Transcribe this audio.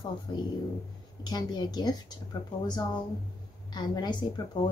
For you. It can be a gift, a proposal. And when I say proposal,